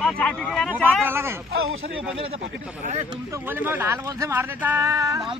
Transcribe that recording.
वो बात अलग है। अरे तुम तो बोले मैं लाल बॉल से मार देता।